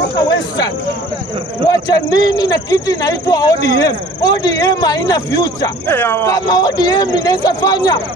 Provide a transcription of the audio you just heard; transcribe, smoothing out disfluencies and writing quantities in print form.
Western, wacha nini na kitu inaitwa ODM. ODM haina future. Kama ODM inaweza fanya.